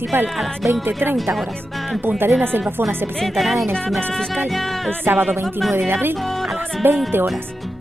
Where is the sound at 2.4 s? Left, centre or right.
Right.